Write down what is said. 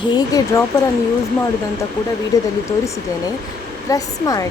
ಹೇಗೆ ಡ್ರಾಪರನ್ನು ಯೂಸ್ ಮಾಡೋದಂತ ಕೂಡ ವಿಡಿಯೋದಲ್ಲಿ ತೋರಿಸಿದ್ದೇನೆ. ಪ್ರೆಸ್ ಮಾಡಿ.